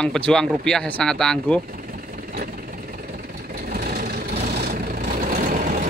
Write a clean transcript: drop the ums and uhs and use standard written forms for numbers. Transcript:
Pejuang rupiah yang sangat tangguh.